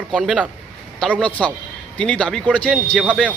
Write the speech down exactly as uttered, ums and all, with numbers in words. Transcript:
Convener Taraknath Sau, তিনি দাবি করেছেন যেভাবে।